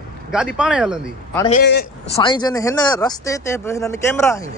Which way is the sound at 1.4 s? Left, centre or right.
Left.